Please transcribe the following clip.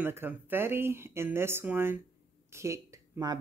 The confetti in this one kicked my